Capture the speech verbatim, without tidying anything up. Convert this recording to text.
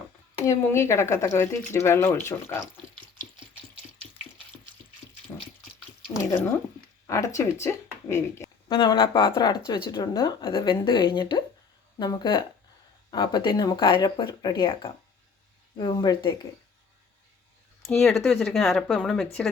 ഇനി മുങ്ങി കിടക്കത്തക്ക വിധത്തിൽ ഇച്ചിരി വെള്ളം ഒഴിച്ചു കൊടുക്കാം. ഇനി ഇതൊന്ന് അടച്ചു വെച്ച് വേവിക്കാം. അപ്പോൾ നമ്മൾ ആ പാത്രം അടച്ചു വെച്ചിട്ടുണ്ട്. അത് വെന്ത് കഴിഞ്ഞിട്ട് നമുക്ക് അപ്പത്തേന് നമുക്ക് അരപ്പ് റെഡിയാക്കാം. വേവുമ്പോഴത്തേക്ക് ഈ എടുത്ത് വെച്ചിരിക്കുന്ന അരപ്പ് നമ്മൾ മിക്സിയുടെ